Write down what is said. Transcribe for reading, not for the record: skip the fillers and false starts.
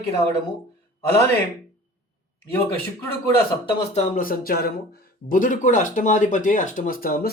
రావడము, అలానే ఈ యొక్క శుక్రుడు కూడా సప్తమ స్థానంలో సంచారము, బుధుడు కూడా అష్టమాధిపతి అష్టమ స్థానంలో.